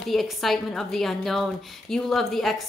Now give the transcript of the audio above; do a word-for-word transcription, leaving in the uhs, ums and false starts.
The excitement of the unknown. You love the ex.